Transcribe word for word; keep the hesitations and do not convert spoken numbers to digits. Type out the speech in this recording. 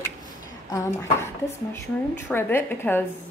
Um, I got this mushroom trivet because